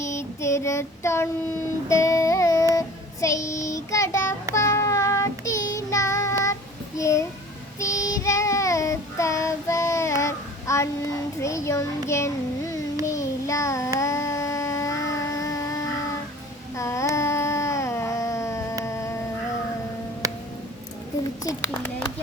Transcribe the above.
திருத்தொண்டு செய்கடப்பாட்டினார் எத்திரத்தவர் அன்றியும் எண்ணிலா. திருச்சிப்பிள்ளையார்.